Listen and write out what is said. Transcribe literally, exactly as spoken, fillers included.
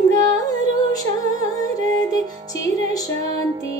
ಬಂಗಾರು ಶಾರದೆ ಚಿರಶಾಂತಿ.